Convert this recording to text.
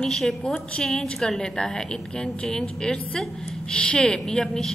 Shape को change कर लेता है। It can change its shape, ये अपनी।